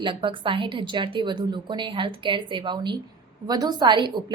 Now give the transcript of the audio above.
લગભગ 60,000થી વધુ લોકોને હેલ્થ કેર સેવાઓની વધુ સારી ઉપલબ્ધ.